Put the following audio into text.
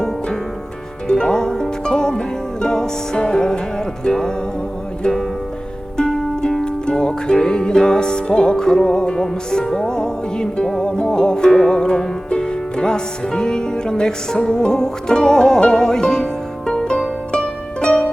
Матко милосердная, покрий нас покровом своїм омофором, нас вірних слуг твоїх.